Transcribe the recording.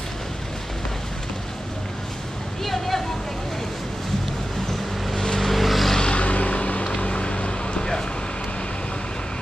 Iya, dia mau kayak gini.